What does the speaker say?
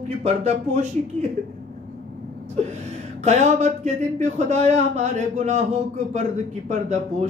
की पर्दा पोशी की है। क़यामत के दिन भी खुदाया हमारे गुनाहों को पर्दा।